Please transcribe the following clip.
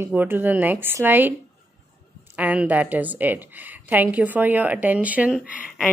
Go to the next slide, and that is it. Thank you for your attention. And